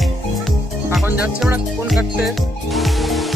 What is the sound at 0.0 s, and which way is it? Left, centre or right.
Music, centre.